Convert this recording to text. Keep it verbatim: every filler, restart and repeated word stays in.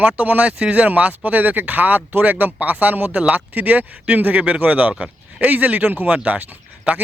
আমার তো মনে হয় সিরিজের মাঝপথে এদেরকে ঘাত ধরে একদম পাশার মধ্যে লাথি দিয়ে টিম থেকে বের করে দরকার। এই যে লিটন কুমার দাস, তাকে।